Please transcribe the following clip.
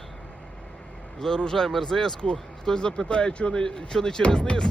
Загружаємо РЗС-ку. Хтось запитає, що не через низ.